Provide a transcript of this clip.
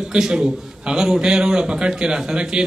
کشر و، هغه روټۍ راوړه، په کټ کې راسره کښېناست.